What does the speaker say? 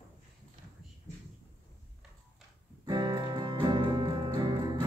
(no speech)